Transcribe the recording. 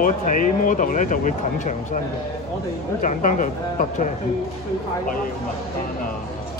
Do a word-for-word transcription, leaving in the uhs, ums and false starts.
我睇 model 咧就會近牆身嘅，一盞燈就突出嚟。可以埋單啊！